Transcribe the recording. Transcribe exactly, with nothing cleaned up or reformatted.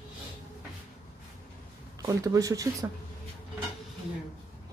Коль, ты будешь учиться? Нет.